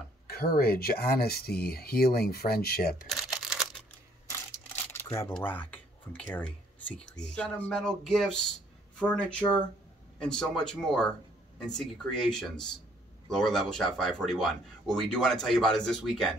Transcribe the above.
Courage, honesty, healing, friendship. Grab a rock from Carrie, Seeky Creations. Sentimental gifts, furniture, and so much more in Seeky Creations. Lower level shop 541. What we do want to tell you about is this weekend.